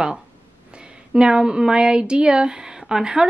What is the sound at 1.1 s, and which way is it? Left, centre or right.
Speech, right.